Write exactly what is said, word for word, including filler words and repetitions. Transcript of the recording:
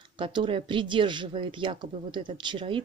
которая придерживает якобы вот этот чароит.